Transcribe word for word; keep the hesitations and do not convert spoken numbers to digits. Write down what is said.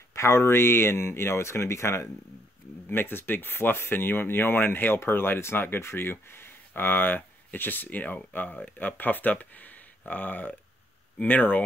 Powdery, and you know, it's gonna be kinda make this big fluff, and you, you don't wanna inhale perlite. It's not good for you. Uh, it's just, you know, uh, a puffed up uh, mineral.